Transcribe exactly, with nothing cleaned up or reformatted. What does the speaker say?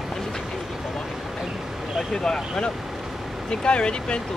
M B sixty for one. 来去多了。 Run up. Jinkai already plan to.